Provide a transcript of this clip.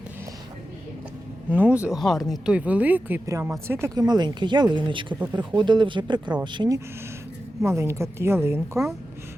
Ну, гарний, той великий прямо, а цей такий маленький. Ялиночки поприходили, вже прикрашені. Маленька ялинка.